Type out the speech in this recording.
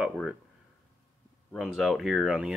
Where it runs out here on the